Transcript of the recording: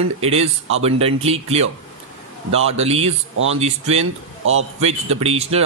It is abundantly clear that the lease on the strength of which the petitioner